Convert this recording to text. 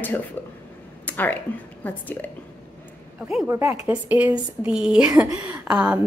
Tofu. All right, let's do it. Okay, we're back. This is the